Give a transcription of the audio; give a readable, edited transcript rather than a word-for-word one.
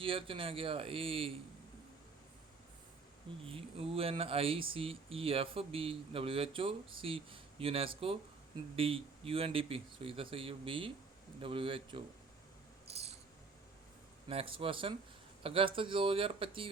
Year Chunian Gaya? A UNICEF, B WHO, C UNESCO, D UNDP۔ سو ایہدا صحیح ہے B WHO۔ Next question, August 2025۔